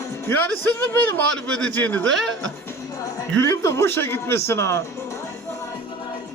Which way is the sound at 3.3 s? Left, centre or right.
Left.